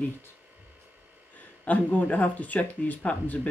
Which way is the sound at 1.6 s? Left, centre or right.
Left.